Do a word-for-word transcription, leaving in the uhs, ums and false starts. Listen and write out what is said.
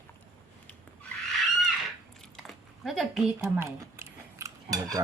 แล้วจะกรีดทำไม บรรยากาศ